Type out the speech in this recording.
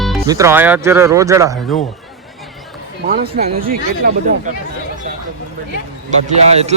મિત્રો, અહીંયા અત્યારે રોજડા છે, જુઓ. માણસના નજીક એટલા બધા. બાકી આ એટલા.